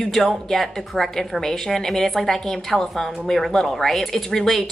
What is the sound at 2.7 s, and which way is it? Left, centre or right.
Speech, centre.